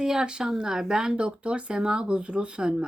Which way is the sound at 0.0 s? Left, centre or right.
Centre.